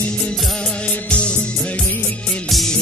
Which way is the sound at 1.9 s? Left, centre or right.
Left.